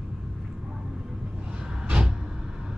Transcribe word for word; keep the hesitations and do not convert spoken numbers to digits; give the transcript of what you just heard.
(no speech)